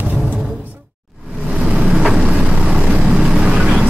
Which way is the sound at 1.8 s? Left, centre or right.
Centre.